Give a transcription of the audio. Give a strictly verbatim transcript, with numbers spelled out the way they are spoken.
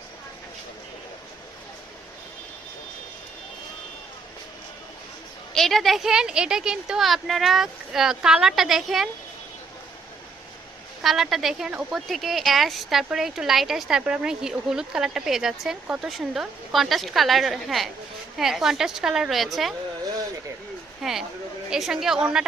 এটা দেখেন, এটা কিন্তু আপনারা কালারটা দেখেন, কালারটা দেখেন, উপর থেকে অ্যাশ, তারপরে একটু লাইট অ্যাশ, তারপরে আপনার হলুদ কালারটা পেয়ে যাচ্ছেন। কত সুন্দর কন্ট্রাস্ট কালার। হ্যাঁ হ্যাঁ, কন্ট্রাস্ট কালার রয়েছে। হ্যাঁ, এর সঙ্গে ওড়নাটা।